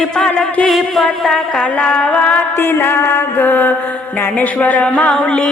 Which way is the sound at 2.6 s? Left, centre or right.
Left.